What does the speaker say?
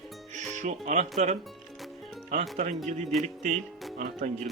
Şu anahtarın girdiği delik değil. Anahtarın girdiği